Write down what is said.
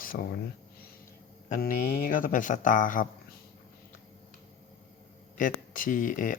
0 อันนี้ก็จะเป็น star ครับ S T A.